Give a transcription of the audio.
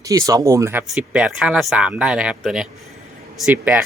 ที่ 2 โอห์มนะครับ 18 ข้างละ 3 ได้นะครับตัวนี้ 18